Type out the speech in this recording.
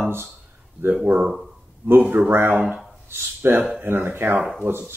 That were moved around, spent in an account it wasn't.